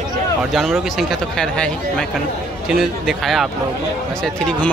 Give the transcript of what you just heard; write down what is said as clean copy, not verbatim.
और जानवरों की संख्या तो खैर है ही, मैं कंटिन्यू दिखाया आप लोगों को। वैसे थ्री घुमा।